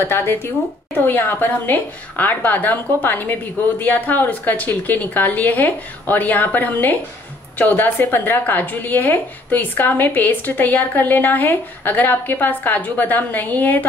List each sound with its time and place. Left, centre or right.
0.0 s a woman's voice: left